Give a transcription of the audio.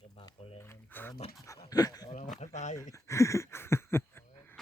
ลำบากคนแรงทรมานทรมานไป